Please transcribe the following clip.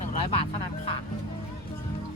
100 บาทเท่านั้นค่ะ